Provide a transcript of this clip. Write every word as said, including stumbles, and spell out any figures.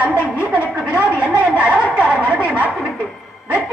தந்தை ஈசனுக்கு விரோதி என்ன என்ற அளவிற்கு அவர் மனதை மாற்றிவிட்டு வெற்றி.